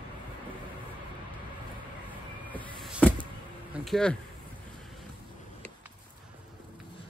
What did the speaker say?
Thank you.